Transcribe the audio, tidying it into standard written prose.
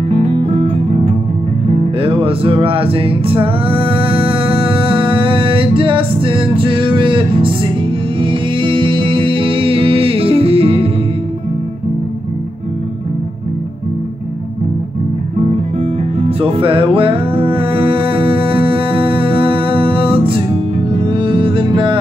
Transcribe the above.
It was a rising tide destined to recede. So farewell to the night.